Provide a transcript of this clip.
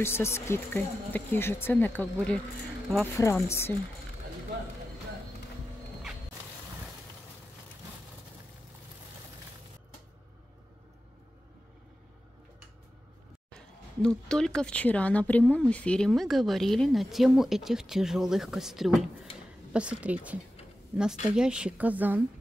Со скидкой. Такие же цены, как были во Франции. Ну, только вчера на прямом эфире мы говорили на тему этих тяжелых кастрюль. Посмотрите, настоящий казан.